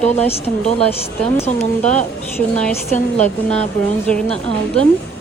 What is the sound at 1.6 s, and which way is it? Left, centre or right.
Speech, left.